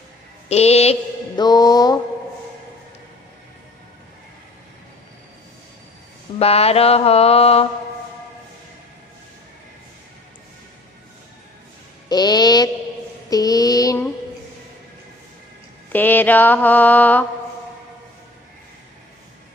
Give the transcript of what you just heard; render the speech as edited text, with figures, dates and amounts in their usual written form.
1 2 12 1 3 13।